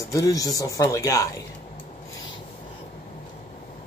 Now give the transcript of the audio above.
The dude's just a friendly guy.